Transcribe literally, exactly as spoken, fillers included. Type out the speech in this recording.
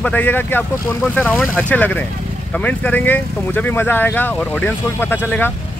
बताइएगा कि आपको कौन कौन से रावण अच्छे लग रहे हैं। कमेंट्स करेंगे तो मुझे भी मज़ा आएगा और ऑडियंस को भी पता चलेगा।